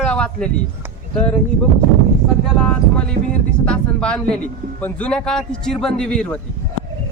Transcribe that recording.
वाचलेली. तर ही बघू शकता, सध्याला तुम्हाला ही विहीर दिसत असेल बांधलेली, पण जुन्या काळात ही चिरबंदी विहीर होती.